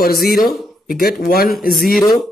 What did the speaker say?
For 0 you get 1 0.